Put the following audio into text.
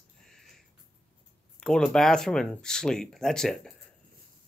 Go to the bathroom and sleep. That's it.